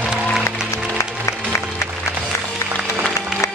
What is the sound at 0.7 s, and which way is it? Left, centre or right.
Music, left.